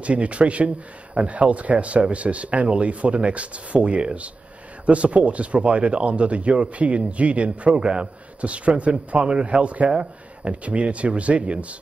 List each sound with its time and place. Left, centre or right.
0.0 s speech: right